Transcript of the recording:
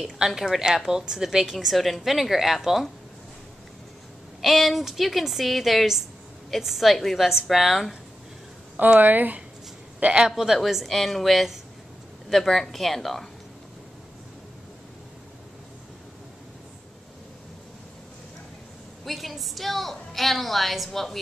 Uncovered apple to the baking soda and vinegar apple. And you can see it's slightly less brown, or the apple that was in with the burnt candle. We can still analyze what we